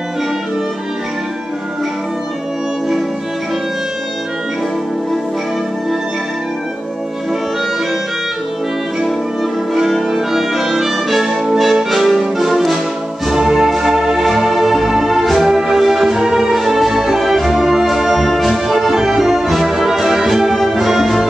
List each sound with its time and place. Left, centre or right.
9.8 s music: centre